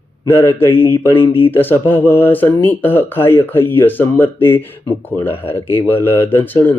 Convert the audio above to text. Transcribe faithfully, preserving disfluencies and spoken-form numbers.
નરકઈ પણિંદિત સ્વભાવ સન્ની અહ ખાય ખૈય સંમતે મુખોણાહાર કેવલ દંસણ.